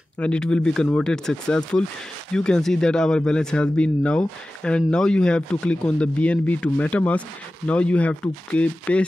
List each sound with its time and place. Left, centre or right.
0.2 s speech: centre